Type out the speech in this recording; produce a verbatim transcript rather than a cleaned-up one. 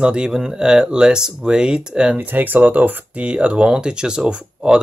Not even uh, less weight, and it takes a lot of the advantages of other.